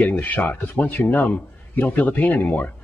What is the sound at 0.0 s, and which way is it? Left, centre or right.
Speech, left.